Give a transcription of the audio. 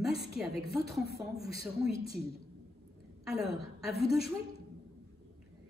Masquer avec votre enfant vous seront utiles. Alors, à vous de jouer!